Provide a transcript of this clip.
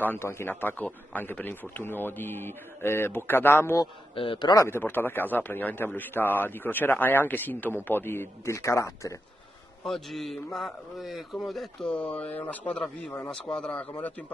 Tanto anche in attacco, anche per l'infortunio di Boccadamo, però l'avete portata a casa praticamente a velocità di crociera, è anche sintomo un po' del carattere. Oggi, ma come ho detto, è una squadra viva, è una squadra, come ho detto in